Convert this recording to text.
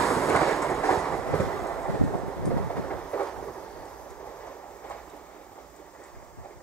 (no speech)